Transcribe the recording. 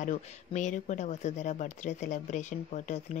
మీరు కూడా Vasudhara birthday celebration ఫొటోస్ను.